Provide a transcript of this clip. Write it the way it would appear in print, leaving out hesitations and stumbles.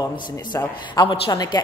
Bonus in itself, and we're trying to get